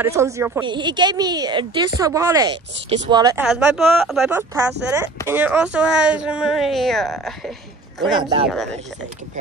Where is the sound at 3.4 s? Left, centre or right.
Centre.